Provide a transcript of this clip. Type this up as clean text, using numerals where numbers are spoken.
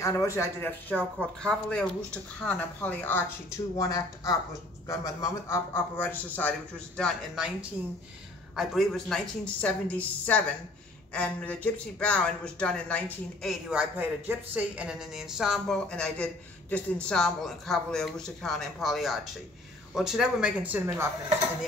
Anniversary, I did a show called Cavalleria Rusticana Pagliacci, 2 one-act operas done by the Monmouth Operetta Society, which was done in I believe it was 1977, and the Gypsy Baron was done in 1980, where I played a gypsy and then in the ensemble, and I did just the ensemble in Cavalleria Rusticana and Pagliacci. Well, today we're making cinnamon muffins in the